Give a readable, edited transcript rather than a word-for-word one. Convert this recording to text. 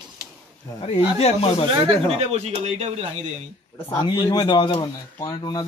আরে এইটা এক মার বাজে। গুটিটা বসি গেল, এইটা গুটি ভাঙি দেই আমি। ভাঙি এই সময় দেওয়া যাবে না, পয়েন্ট ওনা।